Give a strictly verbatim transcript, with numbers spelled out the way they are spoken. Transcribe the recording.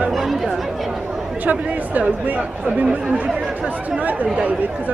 I wonder. The trouble is, though, we, I mean, would you get it to us tonight then, David? Because